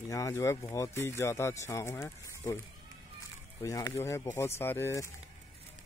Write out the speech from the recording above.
यहाँ जो है बहुत ही ज़्यादा छाँव है। तो यहाँ जो है बहुत सारे।